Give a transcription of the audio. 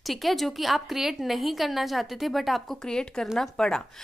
ठीक है, जो कि आप क्रिएट नहीं करना चाहते थे बट आपको क्रिएट करना पड़ा।